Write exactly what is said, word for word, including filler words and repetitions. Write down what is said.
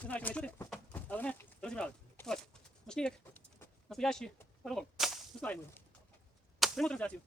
Не знаю, чи мене чути, але ми розібрали. Ось, важкі як настоящі поролон. Пускаємо його. Пряму трансляцію.